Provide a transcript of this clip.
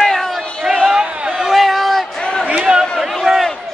Alex! Look away, Alex! Look away!